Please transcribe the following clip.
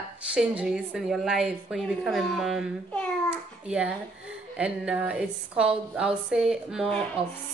changes in your life when you become a mom. Yeah, and it's called, I'll say more of